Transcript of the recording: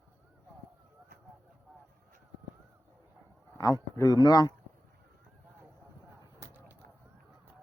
เอา ลืมเรื่อง